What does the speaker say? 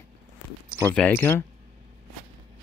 For Vega?